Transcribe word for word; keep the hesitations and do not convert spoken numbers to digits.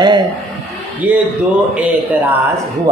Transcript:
ये दो एतराज़ हुआ।